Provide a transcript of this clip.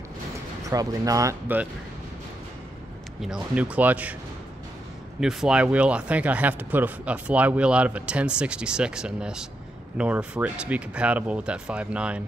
Probably not, but you know, new clutch, new flywheel. I think I have to put a flywheel out of a 1066 in this in order for it to be compatible with that 5.9.